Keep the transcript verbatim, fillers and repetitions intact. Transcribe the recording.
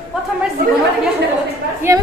প্ৰথমবাৰ জীৱনত।